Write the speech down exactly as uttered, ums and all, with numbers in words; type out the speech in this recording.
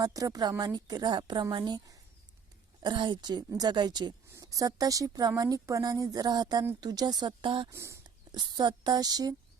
मात्र प्रामाणिक राहा प्रमाणे राहायचे, जगायचे. स्वतःशी प्रामाणिकपणाने राहताना तुझ्या स्वतः स्वतःशी.